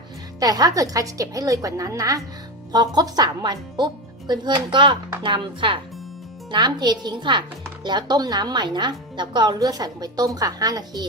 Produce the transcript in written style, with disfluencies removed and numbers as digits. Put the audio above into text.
แต่ถ้าเกิดใครจะเก็บให้เลยกว่านั้นนะ พอครบ 3 วันปุ๊บ เพื่อนๆก็นำค่ะ น้ำเททิ้งค่ะ แล้วต้มน้ำใหม่นะ แล้วก็เอาเลือดใส่ลงไปต้มค่ะ 5 นาที